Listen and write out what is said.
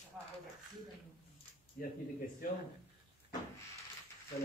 Sera reversé dans nos Y a-t-il des questions?